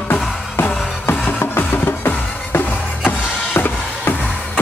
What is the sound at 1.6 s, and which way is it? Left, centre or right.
Music, left.